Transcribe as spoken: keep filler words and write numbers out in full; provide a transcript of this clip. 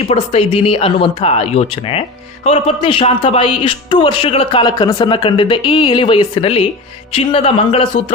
ಪಡಿಸ್ತಾ ಇದ್ದೀನಿ ಅನ್ನುವಂಥ ಯೋಚನೆ. ಅವರ ಪತ್ನಿ ಶಾಂತಬಾಯಿ ಇಷ್ಟು ವರ್ಷಗಳ ಕಾಲ ಕನಸನ್ನ ಕಂಡಿದ್ದೆ, ಈ ಇಳಿ ವಯಸ್ಸಿನಲ್ಲಿ ಚಿನ್ನದ ಮಂಗಳಸೂತ್ರ.